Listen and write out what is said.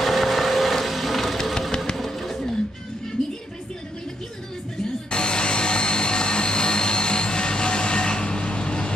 Неделю просила кого-нибудь милого вас.